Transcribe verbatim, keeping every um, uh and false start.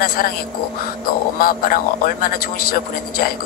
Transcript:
사랑했고 너 엄마 아빠랑 얼마나 좋은 시절 보냈는지 알고.